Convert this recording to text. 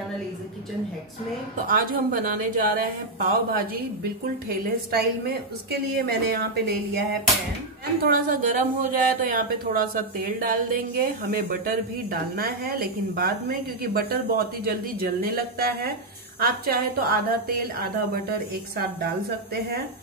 Channel easy kitchen hacks में। तो आज हम बनाने जा रहे हैं पाव भाजी बिल्कुल ठेले स्टाइल में। उसके लिए मैंने यहाँ पे ले लिया है पैन। पैन थोड़ा सा गर्म हो जाए तो यहाँ पे थोड़ा सा तेल डाल देंगे। हमें बटर भी डालना है लेकिन बाद में, क्योंकि बटर बहुत ही जल्दी जलने लगता है। आप चाहे तो आधा तेल आधा बटर एक साथ डाल सकते हैं।